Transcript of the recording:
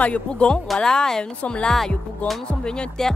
À Yopougon, voilà, nous sommes là à Yopougon, nous sommes venus